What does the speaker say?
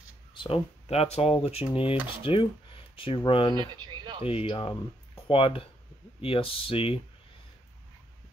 So that's all that you need to do to run a quad ESC.